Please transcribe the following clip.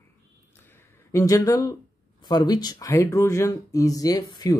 In general, for which hydrogen is a fuel.